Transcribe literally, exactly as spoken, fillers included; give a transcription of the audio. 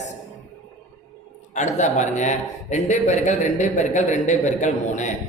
அடுத்தா பாருங்க, ரெண்டு பெருக்கல் ரெண்டு பெருக்கல் ரெண்டு பெருக்கல் மூணு.